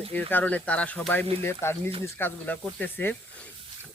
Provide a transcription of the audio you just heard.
এর কারণে তারা সবাই মিলে তার নিজ নিজ কাজগুলো করতেছে।